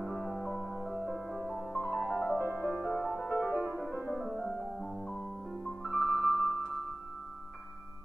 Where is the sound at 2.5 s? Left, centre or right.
Right; by 6.6 s centre.